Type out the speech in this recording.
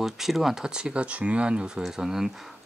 필요한 터치가 중요한 요소에서는.